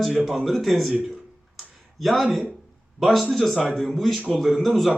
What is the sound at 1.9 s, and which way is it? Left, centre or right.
A man's voice, centre.